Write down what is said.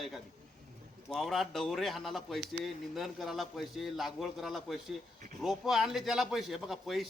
एखादी वावरात डवरे हाणाला पैसे, निंदन करायला पैसे, लागवड करायला पैसे, रोपं आणले त्याला पैसे. हे बघा, पैसे.